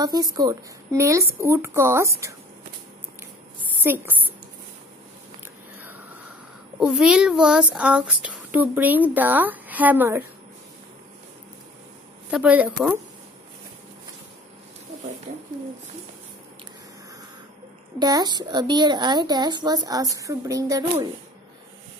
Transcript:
Of his coat. Nails would cost 6. Will was asked to bring the hammer. তারপরে দেখো, তারপরটা কি বলছে? Dash BLI dash was asked to bring the rule.